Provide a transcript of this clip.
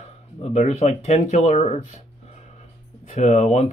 But it's like 10 kilohertz to 1.